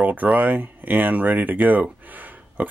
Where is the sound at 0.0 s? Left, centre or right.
Right.